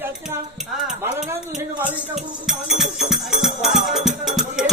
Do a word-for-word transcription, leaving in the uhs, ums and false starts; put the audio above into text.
వచ్చిన మళ్ళా చూసిండు, మళ్ళీ ఇంకా కురుకుతాను.